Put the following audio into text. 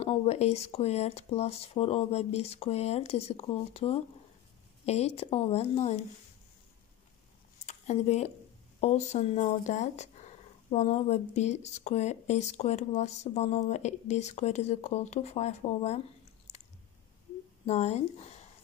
Over a squared plus 4 over b squared is equal to 8 over 9. And we also know that 1 over b square a squared plus 1 over b squared is equal to 5 over 9.